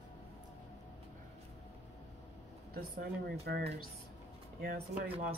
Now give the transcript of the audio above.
The Sun in reverse. Yeah, somebody lost.